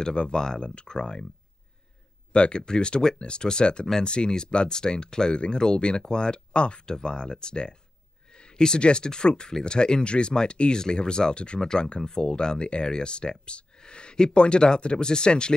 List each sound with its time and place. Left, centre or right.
0.0 s speech: left
2.3 s speech: left
8.3 s a sound: left
8.6 s speech: left